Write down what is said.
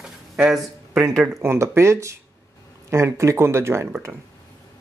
as printed on the page and click on the join button.